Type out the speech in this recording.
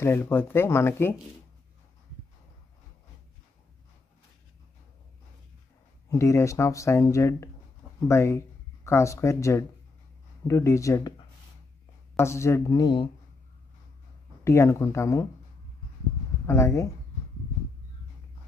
వెళ్ళిపోతే మనకి integration of sine z by cos square z into dz. Cos జెడ్ని tea అనుకుంటాము, అలాగే.